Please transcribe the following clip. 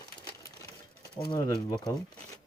Onlara da bir bakalım.